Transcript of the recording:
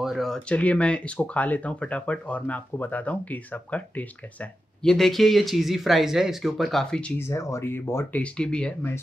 और चलिए मैं इसको खा लेता हूँ फटाफट और मैं आपको बताता हूँ कि सबका टेस्ट कैसा है। ये देखिए, ये चीज़ी फ्राइज़ है, इसके ऊपर काफ़ी चीज़ है और ये बहुत टेस्टी भी है। मैं